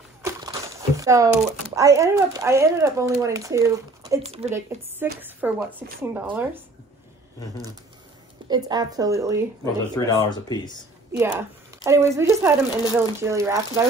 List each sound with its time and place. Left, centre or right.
0.2 s speech: centre
4.2 s a woman's voice: right
4.6 s speech: centre
8.5 s speech: centre
9.9 s speech: centre
11.1 s a woman's voice: centre